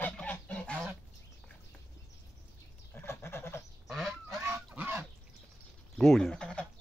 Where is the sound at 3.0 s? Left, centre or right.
Left.